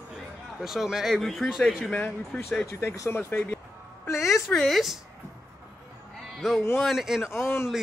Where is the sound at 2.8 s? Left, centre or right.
Left.